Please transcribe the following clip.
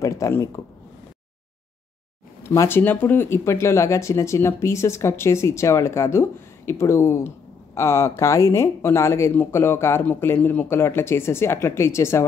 పెడతాను మీకు. మా చిన్నప్పుడు ఇప్పట్లో లాగా చిన్న చిన్న పీసెస్ కట్ చేసి ఇచ్చేవాళ్ళు కాదు. ఇప్పుడు ఆ కాయనే ఓ 4-5 ముక్కలు, ఒక 6 ముక్కలు, 8 ముక్కలు అట్లా చేసేసి అట్లట్లే ఇచ్చేసేవాళ్ళు.